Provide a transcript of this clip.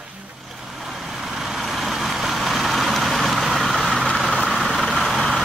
(no speech)